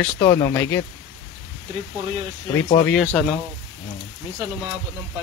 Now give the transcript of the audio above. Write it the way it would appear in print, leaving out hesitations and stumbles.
To, no, may get. 3-4 years. 3-4 years, ano? Oo. Minsan umabot ng